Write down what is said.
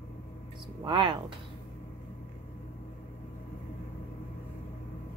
It's wild.